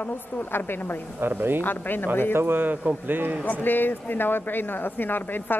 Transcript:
نوصلوا ل 40 مريض. 40. 40 مريض. توا complet. Complet، 42 42.